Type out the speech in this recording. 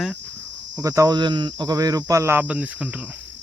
ఒక 1000, ఒక 1000 రూపాయలు లాభం తీసుకుంటారు.